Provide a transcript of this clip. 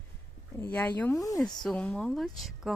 Я йому несу молочко.